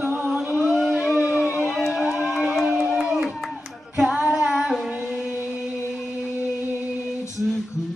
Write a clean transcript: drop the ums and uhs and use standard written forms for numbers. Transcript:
に絡みつく。